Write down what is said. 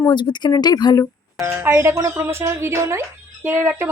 মজবুত কেনাটাই ভালো। আর এটা কোনো প্রমোশনাল ভিডিও নয়। এই ব্যাগটা।